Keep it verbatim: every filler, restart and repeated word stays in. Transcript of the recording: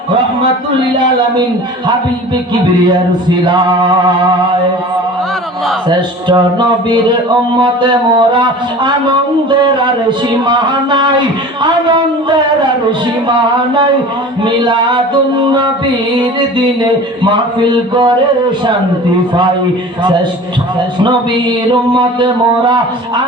রহমাতুল্লিল আলামিন হাবিবে কিবরিয়ার উসিলায়। শ্রেষ্ঠ নবীর উম্মতে মোরা, আনন্দের আর সীমা নাই, আনন্দের আর সীমা নাই। মিলাদুন নবীর দিনে মাহফিল করে শান্তি পাই। শ্রেষ্ঠ নবীর উম্মতে মোরা।